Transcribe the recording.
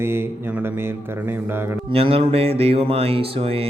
ഞങ്ങളുടെ മേൽ കരുണയുണ്ടാകണം. ഞങ്ങളുടെ ദൈവമായ ഈശോയെ.